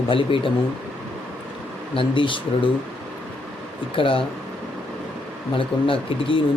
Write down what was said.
బలిపీఠము, నందీశ్వరుడు. ఇక్కడ మనకున్న కిటికీ.